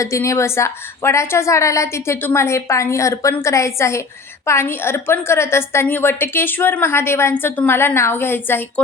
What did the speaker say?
पद्धतीने बसा. वडाच्या झाडाला तिथे तुम्हाला हे पाणी अर्पण करायचं आहे. पाणी अर्पण करत असताना वटकेश्वर महादेवांचं तुम्हाला नाव घ्यायचं आहे.